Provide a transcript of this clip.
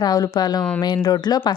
Ravulapalem main రోడ్లో.